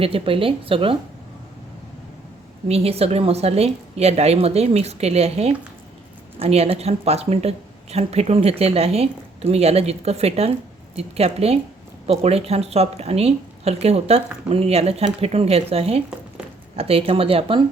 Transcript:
घेते पहिले सगळं. मी हे सगळे मसाले या डाळीमध्ये मिक्स केले आहे आणि याला छान 5 मिनटं छान फेटून घेतलेलं आहे. तुम्ही याला जितकं फेटाल तितके आपले पकोडे छान सॉफ्ट आणि हलके होतात, म्हणून याला छान फेटून घ्यायचं आहे. आता याच्यामध्ये आपण